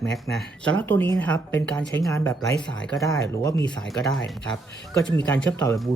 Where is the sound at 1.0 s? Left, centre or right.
Centre.